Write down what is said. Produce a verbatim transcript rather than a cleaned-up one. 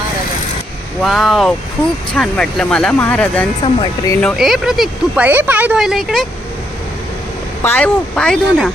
Wow, खूप छान वाटलं मला महाराजांचा मठ रेनो. ए प्रतीक, तू पाय पाय धुवायला इकडे, पाय हो, पाय धु ना.